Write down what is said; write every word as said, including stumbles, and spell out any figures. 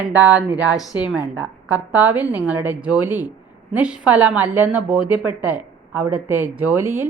വേണ്ട, നിരാശയും വേണ്ട. കർത്താവിൽ നിങ്ങളുടെ ജോലി നിഷ്ഫലമല്ലെന്ന് ബോധ്യപ്പെട്ട് അവിടുത്തെ ജോലിയിൽ.